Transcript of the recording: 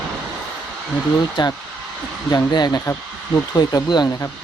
มารู้จัก อย่างแรกนะครับ ลูกถ้วยกระเบื้องนะครับ